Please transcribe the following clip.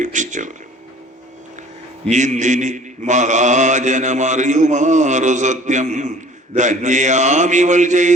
രക്ഷിച്ചത്. ഇന്നിനി മഹാജനമറിയുമാറു സത്യം ധന്യയാമിവൾ.